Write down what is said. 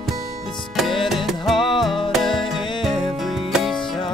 It's getting harder every time.